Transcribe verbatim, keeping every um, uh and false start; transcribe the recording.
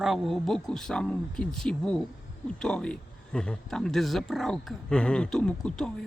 Правого боку, в самому кінці був кутові, Угу. там, де заправка, Мгм. У тому кутові.